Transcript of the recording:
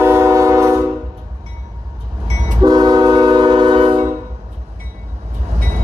(no speech)